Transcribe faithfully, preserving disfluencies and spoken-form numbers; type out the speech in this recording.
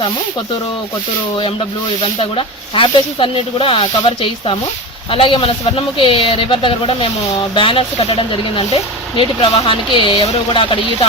Kotturu Kotturu MW ఇవంతా కూడా habitations అన్నిటి కూడా కవర్ చేయిస్తాము. అలాగే మన స్వర్ణముఖి రివర్ దగ్గర కూడా మేము బ్యానర్స్ కట్టడం జరిగిందంటే నీటి ప్రవాహానికి ఎవరు కూడా అక్కడ ఈత.